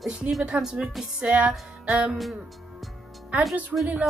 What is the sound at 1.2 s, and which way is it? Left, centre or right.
Music, centre.